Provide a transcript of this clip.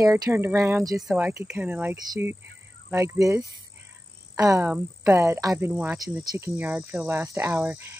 Hair turned around just so I could kind of like shoot like this. But I've been watching the chicken yard for the last hour.